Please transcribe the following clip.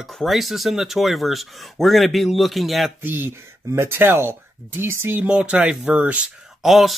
Crisis in the Toyverse, we're going to be looking at the Mattel DC Multiverse All